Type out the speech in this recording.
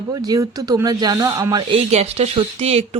যেহেতু তোমরা জানো আমার এই গ্যাসটা সত্যিই একটু।